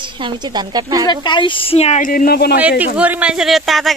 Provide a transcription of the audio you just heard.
हामी चाहिँ धान काट्न आएको। काइस यहाँ अहिले नबनाउ। यति गोरी मान्छेले ताता।